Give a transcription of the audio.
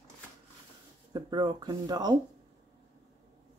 The Broken Doll.